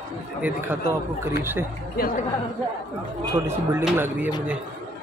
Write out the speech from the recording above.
ये दिखाता हूँ आपको करीब से, छोटी सी बिल्डिंग लग रही है मुझे।